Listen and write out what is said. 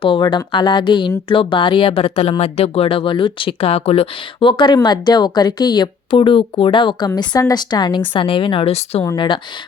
అలాగే ఇంట్లో భార్యాభర్తల మధ్య గొడవలు, చికాకులు, ఒకరి మధ్య ఒకరికి ఎప్పుడూ కూడా ఒక మిస్అండర్స్టాండింగ్స్ అనేవి నడుస్తూ ఉండడం.